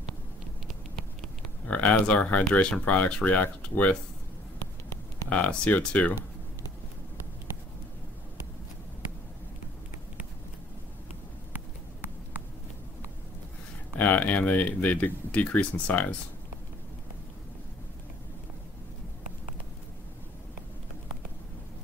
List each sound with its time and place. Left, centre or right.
1.7 s speech: centre
5.3 s speech: centre
13.9 s speech: centre